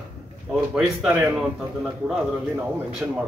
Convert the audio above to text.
ಅವರು ಬಯಸ್ತಾರೆ ಅನ್ನುವಂಥದ್ದನ್ನು ಕೂಡ ಅದರಲ್ಲಿ ನಾವು ಮೆನ್ಷನ್ ಮಾಡ್ತೀವಿ.